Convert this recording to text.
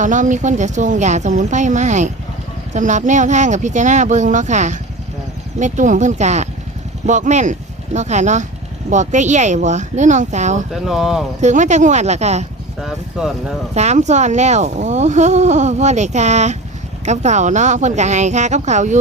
เนาะมีคนจะส่งยาสมุนไพรมาให้ สำหรับแนวทางกับพิจารณาเบิ่งเนาะค่ะ จ้ะ แม่ตุ้มเพิ่นกะบอกแม่นเนาะค่ะเนาะบอกแต่เอี้ยบ่หรือน้องสาว แต่น้อง ถึงมาจากงวดล่ะค่ะ สามส่วนแล้ว สามซ้อนแล้ว โอ้โหพ่อเด็กค่ะกับเขาวเนาะเพิ่นก็ให้ค่ะกับเขาวอยู่